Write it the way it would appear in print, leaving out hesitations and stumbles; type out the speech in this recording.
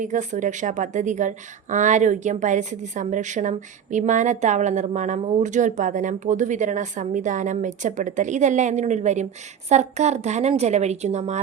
സുരക്ഷാ പദ്ധതികൾ, ആരോഗ്യം, പരിസ്ഥിതി സംരക്ഷണം, വിമാനത്താവള നിർമ്മാണം, ഊർജോൽപാദനം, പൊതുവിതരണ സംവിധാനം മെച്ചപ്പെടുത്തൽ, ഇതെല്ലാം എന്തിനുള്ളിൽ വരും? സർക്കാർ ധനം ചെലവഴിക്കുന്ന.